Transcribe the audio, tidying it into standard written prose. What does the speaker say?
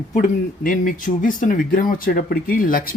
ఇప్పుడు నేను మీకు చూపిస్తున్న విగ్రహం వచ్చేటప్పటికి లక్ష్మీ.